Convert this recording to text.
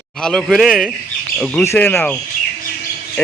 ভালো করে গুছিয়ে নাও।